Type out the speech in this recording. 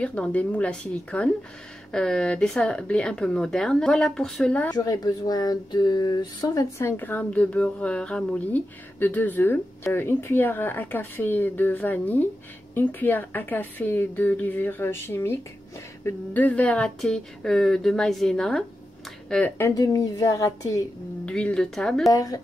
Dans des moules à silicone, des sablés un peu modernes. Voilà, pour cela, j'aurai besoin de 125 g de beurre ramolli, de 2 œufs, une cuillère à café de vanille, une cuillère à café de levure chimique, 2 verres à thé de maïzena, un demi-verre à thé d'huile de table.